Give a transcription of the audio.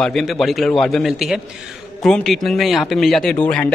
RVM पे body colour ORVM मिलती है। क्रोम ट्रीटमेंट में यहाँ पे मिल जाती है डोर हैंडल।